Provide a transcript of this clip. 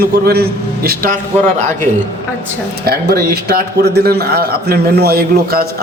করবেন স্টার্ট করার আগে। আচ্ছা। একবারে স্টার্ট করে দিলেন আপনি মেনু এগুলো কাজ।